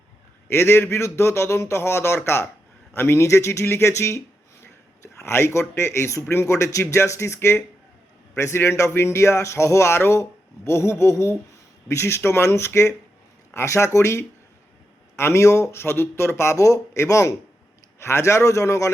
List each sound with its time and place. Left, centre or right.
0.5 s speech: left
3.2 s speech: left
5.2 s speech: left